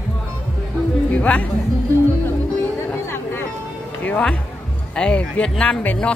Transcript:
Vui quá. Vui quá. Ê, Việt Nam Việt Nam.